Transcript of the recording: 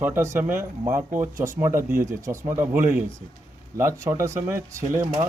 6টার সময় মাকে চশমাটা দিয়েছে, চশমাটা ভুলে গেছে। লাস্ট 6টার সময় ছেলে মা।